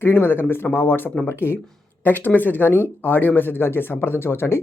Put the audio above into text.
Screen మీద కనిపిస్తున్న మా వాట్సాప్ నెంబర్కి టెక్స్ట్ మెసేజ్ కానీ ఆడియో మెసేజ్ కానీ చేసి సంప్రదించవచ్చండి.